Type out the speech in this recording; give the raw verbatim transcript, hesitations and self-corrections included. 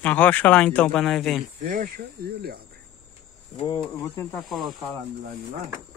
Uma rocha lá então pra nós ver. Ele fecha e ele abre. Vou, eu vou tentar colocar lá do lado de lá.